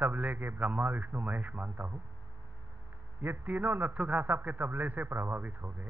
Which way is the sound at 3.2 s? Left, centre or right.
Right.